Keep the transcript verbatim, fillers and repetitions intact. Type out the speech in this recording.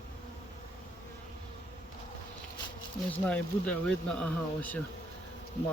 Не знаю, буде видно, ага, ось.